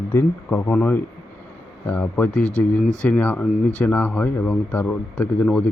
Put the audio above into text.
দিন কখনোই 35 ডিগ্রি নিচে না হয় এবং তার থেকে যেন অধিক।